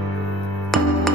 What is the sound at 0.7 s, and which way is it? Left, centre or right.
Music, centre.